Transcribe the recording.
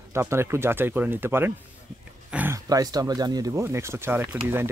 তো আপনারা একটু যাচাই করে নিতে পারেন। প্রাইসটা আমরা জানিয়ে দিব। নেক্সট হচ্ছে আর একটা ডিজাইন।